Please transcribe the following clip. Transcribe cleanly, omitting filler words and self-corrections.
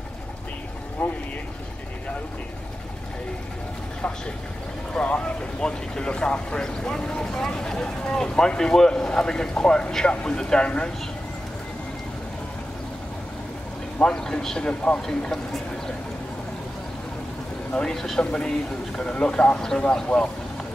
Be really interested in owning a classic craft and wanting to look after it, it might be worth having a quiet chat with the Downers. They might consider parting company with it. Only to somebody who's going to look after that well.